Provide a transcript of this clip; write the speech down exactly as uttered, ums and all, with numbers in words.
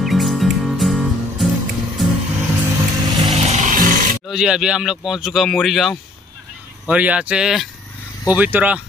लो जी अभी हम लोग पहुंच चुका मोरीगांव और यहाँ से पवित्रा।